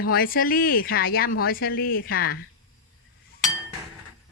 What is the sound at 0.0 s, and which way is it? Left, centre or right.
Speech, left.